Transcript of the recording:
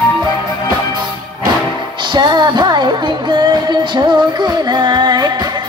啥歹灯光光照过来。